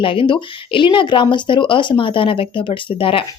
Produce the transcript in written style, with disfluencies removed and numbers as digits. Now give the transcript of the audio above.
ಎಂದು ಇಲ್ಲಿನ ಗ್ರಾಮಸ್ಥರು ಅಸಮಾಧಾನ ವ್ಯಕ್ತಪಡಿಸಿದ್ದಾರೆ.